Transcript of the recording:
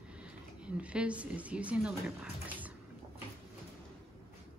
And Fizz is using the litter box.